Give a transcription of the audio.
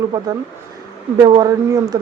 উপাদান ব্যবহারের নিয়ন্ত্রণ।